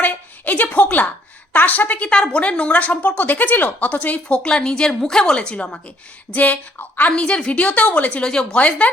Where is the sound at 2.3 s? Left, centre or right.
Left.